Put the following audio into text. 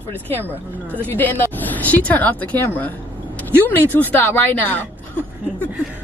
For this camera. Because if you didn't know, she turned off the camera. You need to stop right now.